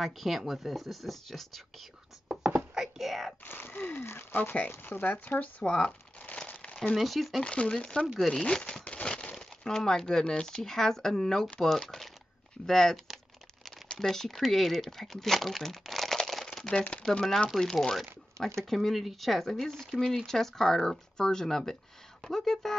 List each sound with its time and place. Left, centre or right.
0.0 s speech: centre
2.2 s a sound: right
2.7 s wail: centre
3.4 s a sound: left
4.4 s speech: left
4.6 s speech: left
5.6 s speech: centre
6.3 s crumpling: left
7.0 s speech: centre
7.4 s speech: centre
13.9 s speech: centre
16.3 s shuffling cards: centre
17.0 s speech: centre